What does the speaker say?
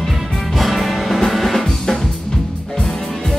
(no speech)